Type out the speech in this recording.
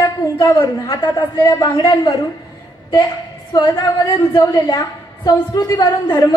कुंकावरून, हातात असलेल्या बांगड्यांवरून, ते स्वतःमध्ये रुजवलेल्या संस्कृतीवरून धर्म.